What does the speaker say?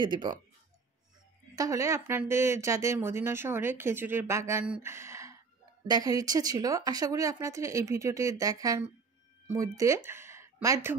দিব। তাহলে আপনাদের যাদের মদিনা শহরে খেজুরের বাগান দেখার ইচ্ছে ছিল, আশা করি আপনাদের এই ভিডিওটি দেখার মাধ্যমে।